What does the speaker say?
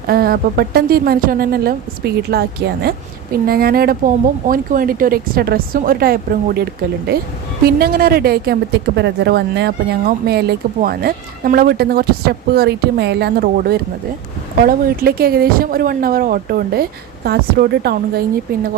അപ്പോൾ പെട്ടെന്ന് തീരുമാനിച്ചുകൊണ്ട് തന്നെ എല്ലാം സ്പീഡിലാക്കിയാണ്. പിന്നെ ഞാനിവിടെ പോകുമ്പം ഓനിക്ക് വേണ്ടിയിട്ട് ഒരു എക്സ്ട്രാ ഡ്രസ്സും ഒരു ഡയപ്പറും കൂടി എടുക്കലുണ്ട്. പിന്നെ അങ്ങനെ റെഡി ആയി കഴിയുമ്പോഴത്തേക്ക് ബ്രദർ വന്ന്, അപ്പോൾ ഞങ്ങൾ മേലേക്ക് പോവാന്ന്. നമ്മളെ വീട്ടിൽ നിന്ന് കുറച്ച് സ്റ്റെപ്പ് കയറിയിട്ട് മേലാണ് റോഡ് വരുന്നത്. ഓളെ വീട്ടിലേക്ക് ഏകദേശം ഒരു 1 അവർ ഓട്ടോ ഉണ്ട്. കാസർഗോഡ് ടൗൺ കഴിഞ്ഞ് പിന്നെ.